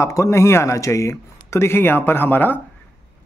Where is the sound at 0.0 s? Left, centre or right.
Left.